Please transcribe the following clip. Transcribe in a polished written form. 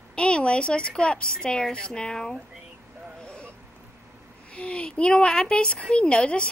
Anyways, let's go upstairs now. You know what? I basically know this